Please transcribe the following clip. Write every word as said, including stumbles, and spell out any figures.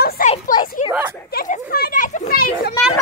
Safe place here. This is Five Nights at Freddy's, remember?